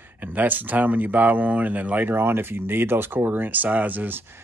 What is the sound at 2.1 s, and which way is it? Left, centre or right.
Speech, right.